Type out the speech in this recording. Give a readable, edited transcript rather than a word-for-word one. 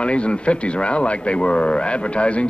20s and 50s around like they were advertising.